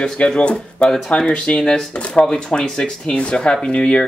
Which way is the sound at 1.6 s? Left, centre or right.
Centre.